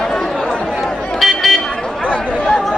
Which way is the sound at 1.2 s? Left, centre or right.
Centre.